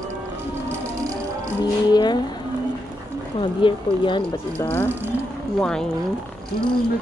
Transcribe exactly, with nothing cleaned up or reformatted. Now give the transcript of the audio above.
Beer. Mga beer po yan. Iba't iba. Wine.